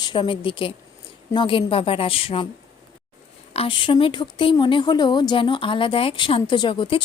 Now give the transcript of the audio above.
আশ্রমের দিকে, নগেন বাবার আশ্রম। আশ্রমে ঢুকতেই মনে হলো যেন আলাদা এক শান্ত জগতে।